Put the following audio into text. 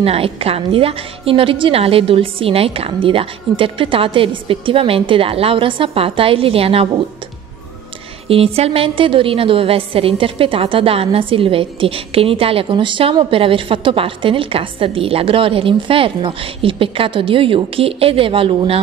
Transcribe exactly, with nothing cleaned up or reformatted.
E Candida, in originale Dulcina e Candida, interpretate rispettivamente da Laura Zapata e Liliana Wood. Inizialmente Dorina doveva essere interpretata da Anna Silvetti, che in Italia conosciamo per aver fatto parte nel cast di La Gloria e l'Inferno, Il peccato di Oyuki ed Eva Luna.